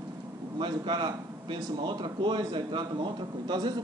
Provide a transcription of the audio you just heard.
Mas o cara pensa uma outra coisa e trata uma outra coisa. Então, às vezes o